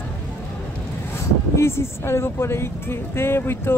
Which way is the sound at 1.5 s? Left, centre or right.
Left.